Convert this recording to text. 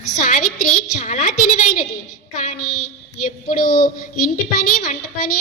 సావిత్రి చాలా తెలివైనది, కానీ ఎప్పుడూ ఇంటి పని వంట పని.